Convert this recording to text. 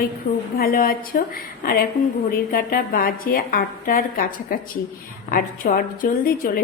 খুব ভালো আছো। আর এখন ঘড়ির কাঁটা বাজে 8টার কাছাকাছি, আর চট জলদি চলে।